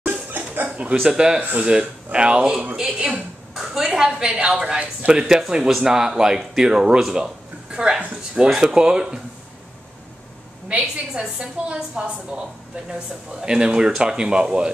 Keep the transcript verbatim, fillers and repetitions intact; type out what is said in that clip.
Who said that? Was it Al? It, it, it could have been Albert Einstein. But it definitely was not like Theodore Roosevelt. Correct. What was the quote? Make things as simple as possible, but no simpler. And then we were talking about what?